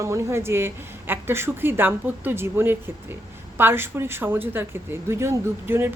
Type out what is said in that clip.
মনে হয় যে একটা সুখী দাম্পত্য জীবনের ক্ষেত্রে পারস্পরিক সমঝোতার ক্ষেত্রে দুজন দুজনের।